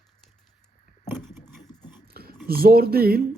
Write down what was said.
Zor değil.